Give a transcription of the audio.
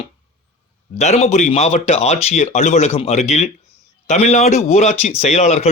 தருமபுரி மாவட்ட ஆட்சியர் அலுவலகம் அருகில் தமிழ்நாடு ஊராட்சி செயலாளர்கள்.